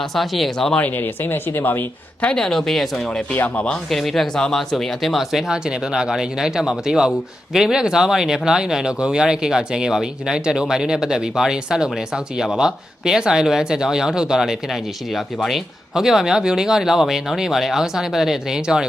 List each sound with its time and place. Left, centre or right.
0.0 s speech: centre
0.8 s speech: left
2.3 s speech: centre
3.3 s speech: left
3.8 s speech: centre